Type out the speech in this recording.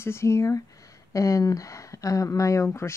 Is here, and my own crochet.